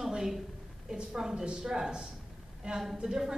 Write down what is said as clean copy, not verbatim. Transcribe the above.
It's from distress. And the difference